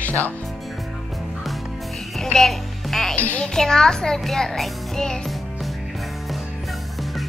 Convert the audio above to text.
Yourself. And then you can also do it like this.